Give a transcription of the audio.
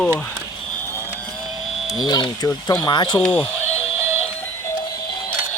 นี่ชุดเจ้าหมาชู